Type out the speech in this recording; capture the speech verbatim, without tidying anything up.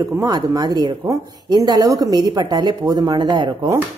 இருக்குமோ அது மாதிரி இருக்கும். இந்த அளவுக்கு மிதிப்பட்டாலே போதுமானதா இருக்கும்.